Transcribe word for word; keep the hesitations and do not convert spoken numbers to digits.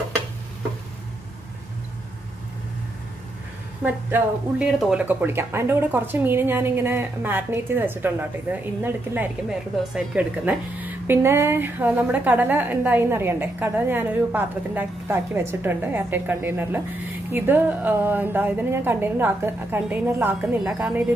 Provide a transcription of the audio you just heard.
മറ്റ് ഉള്ളിയുടെ തോലൊക്കെ പൊളിക്കാം. അതിന്റെ കൂടെ കുറച്ച് മീൻ ഞാനിങ്ങനെ മാരിനേറ്റ് ചെയ്ത് വെച്ചിട്ടുണ്ട് കേട്ടോ. ഇത് ഇന്ന് എടുക്കില്ലായിരിക്കും, വേറൊരു ദിവസമായിരിക്കും എടുക്കുന്നത്. പിന്നെ നമ്മുടെ കടല എന്തായിന്ന് അറിയണ്ടേ? കടല ഞാനൊരു പാത്രത്തിന്റെ അകത്താക്കി വെച്ചിട്ടുണ്ട്, എയർ ടൈറ്റ് കണ്ടെയ്നറിൽ. ഇത് എന്താ ഇതിന് ഞാൻ കണ്ടെയ്നറിലാക്ക കണ്ടെയ്നറിലാക്കുന്നില്ല, കാരണം ഇത്.